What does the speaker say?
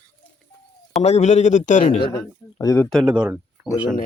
আমরা কি ভিলারিকে ধরতে পারিনি? আজ ধরতে পারলে ধরেন, সমস্যা নেই।